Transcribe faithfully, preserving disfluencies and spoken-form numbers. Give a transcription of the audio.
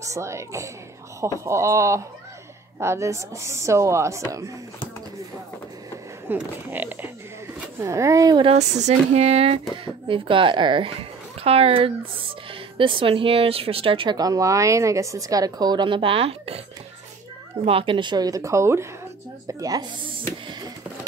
Looks like. Oh, that is so awesome. Okay. Alright, what else is in here? We've got our cards. This one here is for Star Trek Online. I guess it's got a code on the back. I'm not going to show you the code, but yes.